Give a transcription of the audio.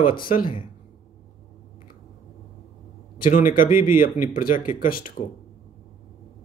वत्सल हैं, जिन्होंने कभी भी अपनी प्रजा के कष्ट को।